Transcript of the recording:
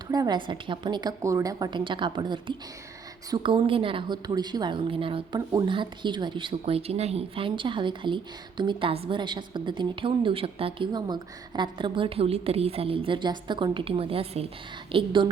थोड्या वेळासाठी आपण एका कोरड्या कॉटनच्या कापडवरती सुकवून घेणार आहोत, थोडीशी वाळवून घेणार आहोत. पण उन्हात ही ज्वारी सुकवायची नाही. फॅनच्या हवेखाली तुम्ही तासभर अशाच पद्धतीने ठेवून देऊ शकता किंवा मग रात्रभर ठेवली तरीही चालेल. जर जास्त क्वांटिटीमध्ये असेल, 1-2.